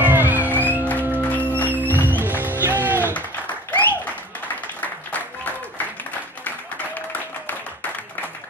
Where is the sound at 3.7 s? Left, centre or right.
Left.